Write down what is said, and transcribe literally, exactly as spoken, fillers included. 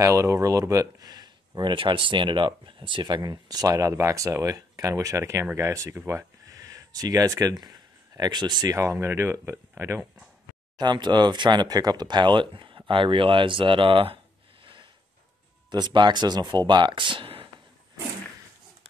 Pallet over a little bit. We're gonna try to stand it up and see if I can slide it out of the box that way. Kinda wish I had a camera guy so you could so you guys could actually see how I'm gonna do it, but I don't. Attempt of trying to pick up the pallet, I realized that uh, this box isn't a full box.